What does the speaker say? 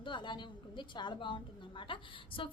అలానే ఉంటుంది, చాలా బాగుంటుంది అనమాట. సో.